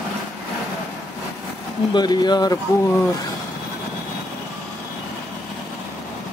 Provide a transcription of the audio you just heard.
Bariyarpur.